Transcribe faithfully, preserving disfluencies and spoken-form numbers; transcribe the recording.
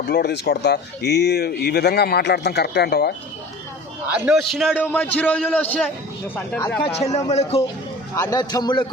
గొడ్లోడు తీసి కొడతా, ఈ ఈ విధంగా మాట్లాడతాం కరెక్టే అంటావా? అన్న వచ్చినాడు, మంచి రోజులు వచ్చినాయి అక్క చెల్లెమ్మలకు, అన్న తమ్ములకు.